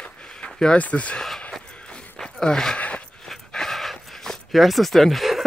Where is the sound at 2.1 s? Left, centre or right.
Centre.